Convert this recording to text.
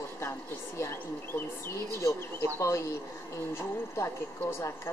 Importante sia in Consiglio e poi in Giunta, che cosa accadrà.